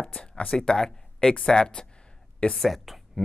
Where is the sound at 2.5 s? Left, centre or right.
Centre.